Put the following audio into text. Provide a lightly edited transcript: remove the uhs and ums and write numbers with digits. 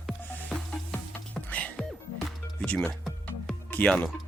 Widzimy Keanu.